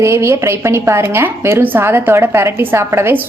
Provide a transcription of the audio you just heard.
கிரேவியை try பண்ணி பாருங்க. வெறும் சாதத்தோட பெரட்டி சாப்பிடவே